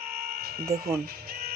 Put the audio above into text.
দেখুন।